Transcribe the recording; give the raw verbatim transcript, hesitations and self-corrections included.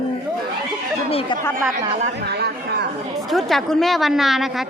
ชุดนี้กระทัดรัดน่ารักน่ารักค่ะ ชุดจากคุณแม่วันนานะคะ